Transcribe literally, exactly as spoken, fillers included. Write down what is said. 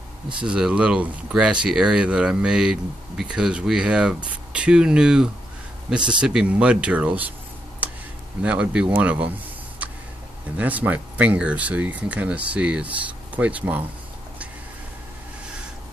This is a little grassy area that I made because we have two new Mississippi mud turtles, and that would be one of them. And that's my finger, so you can kind of see it's quite small.